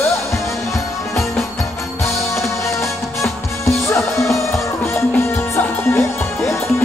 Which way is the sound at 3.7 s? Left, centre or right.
Left.